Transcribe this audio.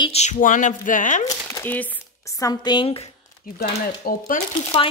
Each one of them is something you're gonna open to find.